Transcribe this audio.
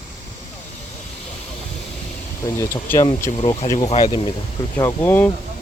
이제 적재함집으로 가지고 가야 됩니다. 그렇게 하고.